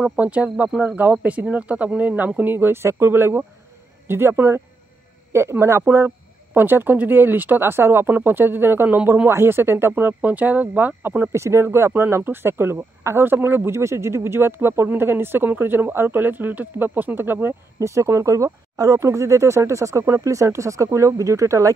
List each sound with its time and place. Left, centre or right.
0.2 s speech: centre
17.7 s speech: right